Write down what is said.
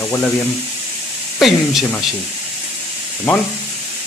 Huele bien pinche machine. Simón.